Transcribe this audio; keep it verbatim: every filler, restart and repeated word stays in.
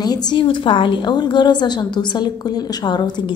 قناتي وتفعلي أول جرس عشان توصلك كل الإشعارات الجديدة.